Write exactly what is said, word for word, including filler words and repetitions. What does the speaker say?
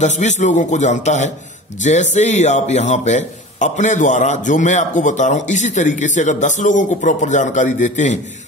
दस बीस लोगों को जानता है। जैसे ही आप यहाँ पे अपने द्वारा जो मैं आपको बता रहा हूं इसी तरीके से अगर दस लोगों को प्रॉपर जानकारी देते हैं।